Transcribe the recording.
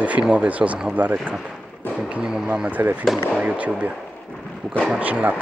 Filmowiec Rosenhof Darek. Dzięki niemu mamy tyle filmów na YouTubie. Łukasz Marcin Lata.